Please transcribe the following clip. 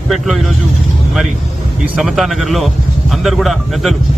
పేటలో ఈరోజు మరి ఈ సమతా నగర్ లో అందరు కూడా పెద్దలు.